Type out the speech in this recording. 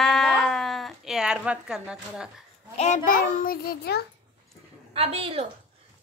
यार मत करना थोड़ा। एक बार मुझे जो अभी लो।